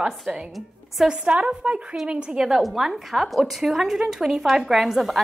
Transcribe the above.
Frosting. So start off by creaming together 1 cup or 225 grams of